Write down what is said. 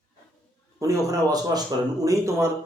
উনি ওখানে বসবাস করেন, উনিই তোমার।